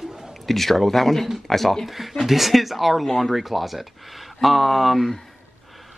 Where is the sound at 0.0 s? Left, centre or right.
Centre.